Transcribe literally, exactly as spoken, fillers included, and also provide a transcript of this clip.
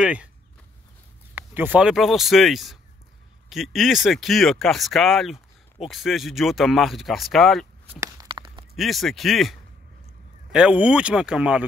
Que eu falei para vocês que isso aqui, ó, cascalho, ou que seja de outra marca de cascalho, isso aqui é a última camada.